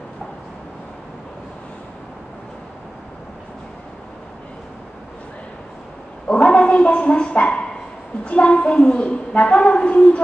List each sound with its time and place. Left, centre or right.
6.2 s bow-wow: left
8.3 s a woman's voice: left